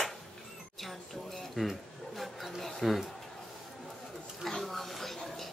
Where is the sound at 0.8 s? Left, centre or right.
Centre.